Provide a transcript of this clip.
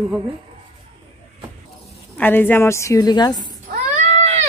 হবে। আর এই যে আমার শিউলি গাছ।